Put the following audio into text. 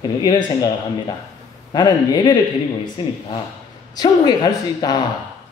그리고 이런 생각을 합니다. 나는 예배를 드리고 있으니까 천국에 갈 수 있다.